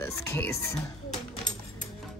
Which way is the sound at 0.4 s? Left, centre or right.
Centre.